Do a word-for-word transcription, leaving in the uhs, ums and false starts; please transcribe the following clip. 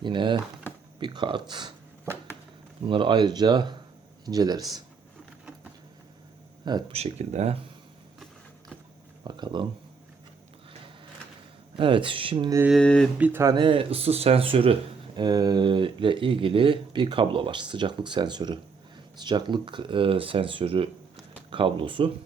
Yine bir kart. Bunları ayrıca inceleriz. Evet, bu şekilde. Bakalım. Evet, şimdi bir tane ısı sensörü e, ile ilgili bir kablo var. Sıcaklık sensörü. Sıcaklık e, sensörü kablosu.